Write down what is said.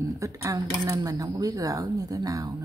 Ít ăn cho nên mình không có biết gỡ như thế nào.